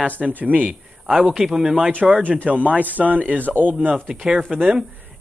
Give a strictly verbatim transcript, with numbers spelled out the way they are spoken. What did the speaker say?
Pass them to me. I will keep them in my charge until my son is old enough to care for them.